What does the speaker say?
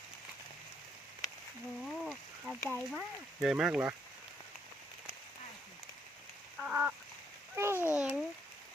โอ้ใหญ่มาก ใหญ่มากเหรอ อ๋อไม่เห็น